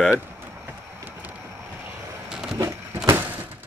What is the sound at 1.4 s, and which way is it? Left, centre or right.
Vehicle, right.